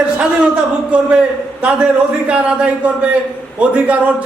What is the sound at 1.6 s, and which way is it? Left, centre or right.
A man's voice, centre.